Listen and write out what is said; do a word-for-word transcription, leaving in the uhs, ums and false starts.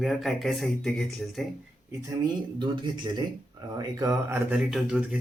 काय काय साहित्य घेतलेलं ते. इथं मी दूध घेतलेले, एक अर्धा लिटर दूध घेतलं.